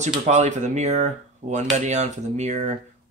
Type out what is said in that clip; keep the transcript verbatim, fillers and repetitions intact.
Super Poly for the mirror, one Metaion for the mirror,